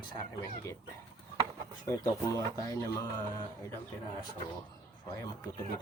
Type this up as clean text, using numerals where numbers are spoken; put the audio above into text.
Sa akin mahigit. So ito, kumuha tayo ng mga ilang piraso. So ayan, magtutuloy.